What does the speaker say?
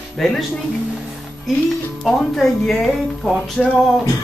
Beležnik i onda je počeo.